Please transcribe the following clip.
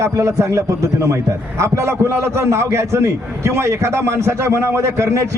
आपल्याला चांगल्या पद्धतीनं माहीत आहे. आपल्याला कोणालाच नाव घ्यायचं नाही किंवा एखादा माणसाच्या मनामध्ये करण्याची.